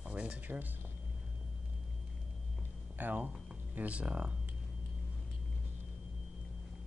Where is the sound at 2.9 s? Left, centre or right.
Right.